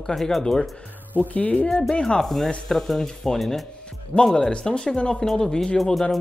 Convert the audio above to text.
Carregador, o que é bem rápido, né? Se tratando de fone, né? Bom, galera, estamos chegando ao final do vídeo e eu vou dar o